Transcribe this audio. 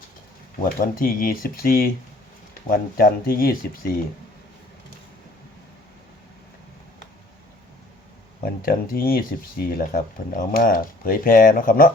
งวดวันที่ 24 วันจันทร์ที่ 24 วันจันทร์ที่ 24แหละครับเพิ่นเอามาเผยแพร่เนาะครับเนาะ